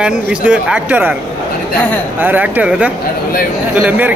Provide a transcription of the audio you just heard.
Vishnu actor are actor ಅದ ತುಲೆ ಮೇರ್.